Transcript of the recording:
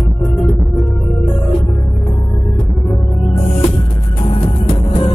(no speech)